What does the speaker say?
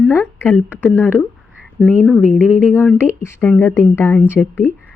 కలుపుతున్నారు. నేను వేడివేడిగా ఉంటే ఇష్టంగా తింటా అని చెప్పి.